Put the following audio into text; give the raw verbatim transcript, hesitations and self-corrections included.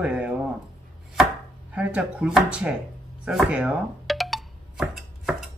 거예요. 살짝 굵은 채 썰게요.